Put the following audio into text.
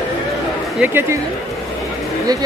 ये क्या चीज़ है? ये क्या?